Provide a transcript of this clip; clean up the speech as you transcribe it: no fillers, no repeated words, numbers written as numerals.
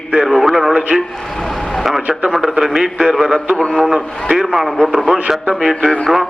தேர்வு உள்ள நுழைச்சு நம்ம சட்டமன்றத்தில் நீட் தேர்வை ரத்து பண்ணணும்னு தீர்மானம் போட்டிருக்கோம், சட்டம் இயற்றி இருக்கிறோம்.